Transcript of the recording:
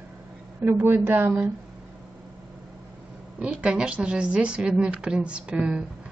любой дамы. И, конечно же, здесь видны, в принципе,